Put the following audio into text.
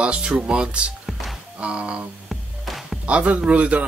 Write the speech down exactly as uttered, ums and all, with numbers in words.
Last two months, um, I haven't really done a